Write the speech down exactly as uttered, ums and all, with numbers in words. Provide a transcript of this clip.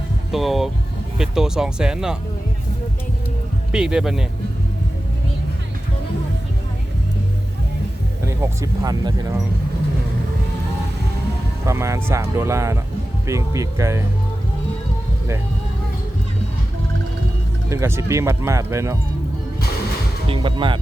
ໂຕເປັນໂຕสองแสนเนาะ โดยลดได้อยู่ ปีกได้บัดนี้ ตัวนั้นหกสิบพัน อันนี้หกสิบพันนะพี่น้องอืมประมาณสามดอลลาร์เนาะปิ้งปีกไก่เนี่ยซึ่งกับสิปิ้งมัดมาดๆไว้เนาะปิ้งมัดมาด